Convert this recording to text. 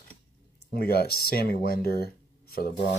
We got Sammy Winder for the Broncos.